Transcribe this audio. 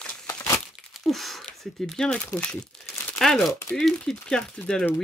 Ouf, c'était bien accroché. Alors, une petite carte d'Halloween.